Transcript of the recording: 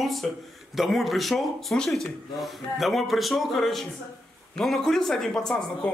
Домой пришел, слушайте? Да. Домой пришел, короче. Ну, накурился один пацан знакомый.